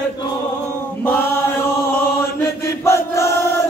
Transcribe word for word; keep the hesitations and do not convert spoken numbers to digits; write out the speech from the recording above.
तो मायोन दी पत्थर।